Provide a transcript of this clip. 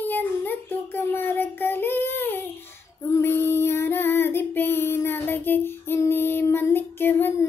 என்ன தூக்க மறக்கலையே. உம்மை ஆராதிப்பேன் அழகே, என்னை மன்னிக்க.